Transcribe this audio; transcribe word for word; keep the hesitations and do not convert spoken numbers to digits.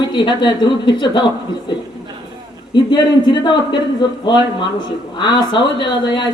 Committee হেদায়েতের উদ্দেশ্যে দাওয়াত দিছে। ই দেড় ইঞ্চিরে দাওয়াত করে দিছে, হয় মানুষের আশাও দেখা যায়।